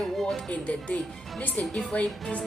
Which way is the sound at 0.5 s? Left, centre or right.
Left.